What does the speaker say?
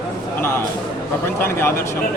మన ప్రపంచానికి ఆదర్శం.